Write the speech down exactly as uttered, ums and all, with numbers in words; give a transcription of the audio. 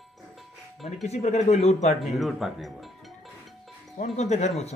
माने किसी प्रकार कोई लूटपाट नहीं हुई? लूटपाट नहीं हुआ। कौन कौन से घर में?